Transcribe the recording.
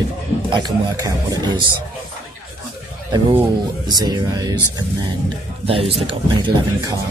I can work out what it is. They were all zeros, and then those that got made 11 cards.